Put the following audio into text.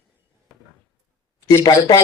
ఈ పరిపాలన.